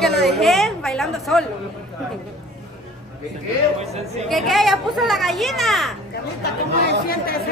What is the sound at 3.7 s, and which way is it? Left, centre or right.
Speech, right.